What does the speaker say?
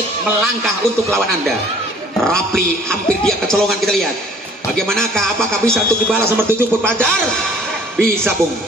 Melangkah untuk lawan Anda. Rapli hampir dia kecolongan, kita lihat. Bagaimanakah, apakah bisa untuk dibalas nomor 7 pun Fajar? Bisa, Bung.